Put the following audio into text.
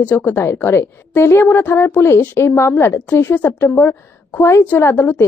অভিযোগ দায়ের করে। তেলিয়ামুড়া থানার পুলিশ এই মামলার 30শে সেপ্টেম্বর খোয়াই জেলা আদালতে।